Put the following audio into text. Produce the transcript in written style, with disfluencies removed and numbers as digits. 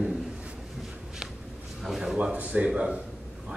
I would have a lot to say about